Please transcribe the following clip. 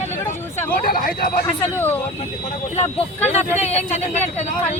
కూడా చూసాము. అసలు ఇలా బొక్కలు తప్పితే ఏం కనిపించట్లేదు. కళ్ళు.